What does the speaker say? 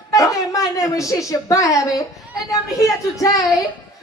Again, my name is Shisha Baby, and I'm here today.